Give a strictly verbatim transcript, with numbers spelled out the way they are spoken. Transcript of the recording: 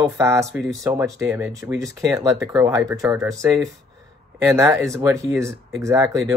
Fast. We do so much damage. We just can't let the Crow hypercharge our safe. And that is what he is exactly doing.